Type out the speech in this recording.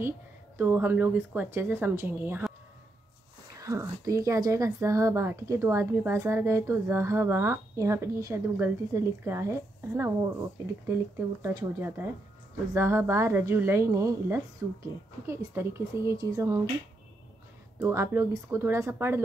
तो हम लोग इसको अच्छे से समझेंगे यहाँ। हाँ, तो ये क्या आ जाएगा, ज़हबा, ठीक है। दो आदमी बाज़ार गए तो ज़हबा, यहाँ पर ये शायद वो गलती से लिख गया है ना, वो लिखते लिखते वो टच हो जाता है। तो ज़हबा रजुलैन इला सूके, ठीक है। इस तरीके से ये चीज़ें होंगी। तो आप लोग इसको थोड़ा सा पढ़ लो।